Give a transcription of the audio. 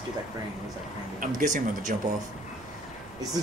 Get that crane. What's that crane? I'm guessing I'm going to jump off. It's the